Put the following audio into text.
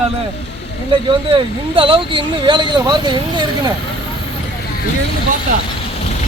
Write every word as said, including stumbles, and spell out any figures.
இன்னைக்கு வந்து இந்த அளவுக்கு இன்னும் வேலைகளை பாருங்க எங்க இருக்குன்னு இங்க இருந்து பார்த்தா.